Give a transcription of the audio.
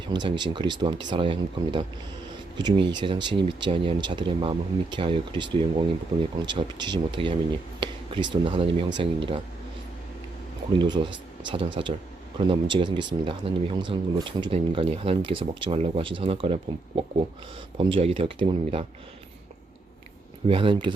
형상이신 그리스도와 함께 살아야 행복합니다. 그 중에 이 세상 신이 믿지 아니하는 자들의 마음을 혼미케 하여 그리스도의 영광의 복음의 광채가 비치지 못하게 함이니 그리스도는 하나님의 형상이니라. 고린도서 4장 4절. 그러나 문제가 생겼습니다. 하나님의 형상으로 창조된 인간이 하나님께서 먹지 말라고 하신 선악과를 먹고 범죄하게 되었기 때문입니다. 왜 하나님께서